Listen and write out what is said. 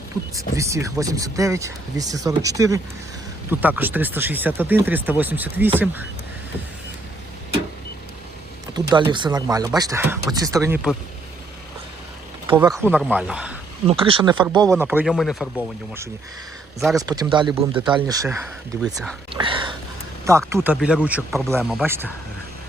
Тут 289, 244, тут також 361, 388. Тут далі все нормально. Бачите, по цій стороні по верху нормально. Ну, криша не фарбована, пройоми не фарбовані в машині. Зараз потім далі будемо детальніше дивитися. Так, тут біля ручок проблема, бачите?